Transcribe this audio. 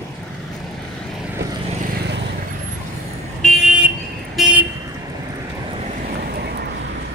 (no speech)